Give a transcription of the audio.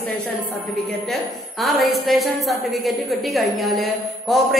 Registration certificate. ആ registration certificate കിട്ടിക്കഴിഞ്ഞാൽ.